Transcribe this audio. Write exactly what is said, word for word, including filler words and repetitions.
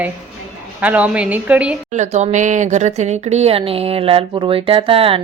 હાલો, અમે નીકળીએ. હાલો, તો અમે ઘરેથી નીકળી અને લાલપુર વૈટા હતા.